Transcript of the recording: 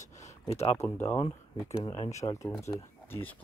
Mit Up und Down, wir können einschalten unser Display.